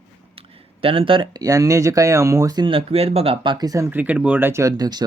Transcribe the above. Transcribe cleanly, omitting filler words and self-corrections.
त्यानंतर यांनी जे काही मोहसिन नक्वी आहेत बघा, पाकिस्तान क्रिकेट बोर्डाचे अध्यक्ष.